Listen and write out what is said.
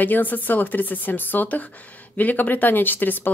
11,37, Великобритания 4,5.